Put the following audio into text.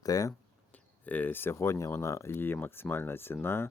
Сьогодні її максимальна ціна.